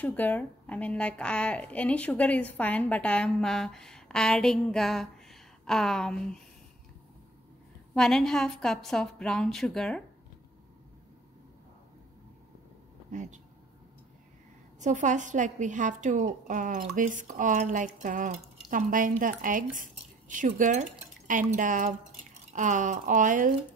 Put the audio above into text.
Sugar, I mean, like any sugar is fine, but I am adding 1.5 cups of brown sugar. Right. So first, like, we have to whisk or like combine the eggs, sugar and oil.